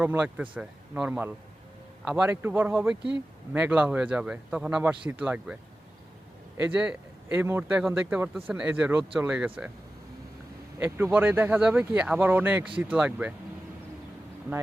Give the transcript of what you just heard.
গরম লাগতেছে নর্মাল, আবার একটু পর হবে কি মেঘলা হয়ে যাবে, তখন আবার শীত লাগবে। এই যে এই মুহূর্তে এখন দেখতে পারতেছেন এই যে রোদ চলে গেছে, একটু পরেই দেখা যাবে কি আবার অনেক শীত লাগবে। না।